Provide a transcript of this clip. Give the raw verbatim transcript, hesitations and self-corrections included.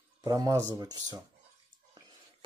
Промазывать все.